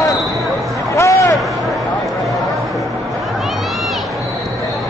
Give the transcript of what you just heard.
Time!